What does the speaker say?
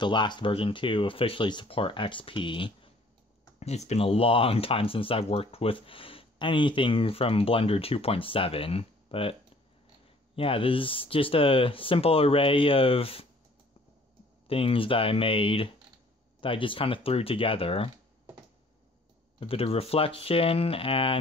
The last version to officially support XP. It's been a long time since I've worked with anything from Blender 2.7, but yeah, this is just a simple array of things that I made that I just kind of threw together. A bit of reflection and